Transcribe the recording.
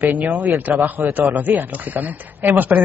Empeño y el trabajo de todos los días, lógicamente. Hemos perdido.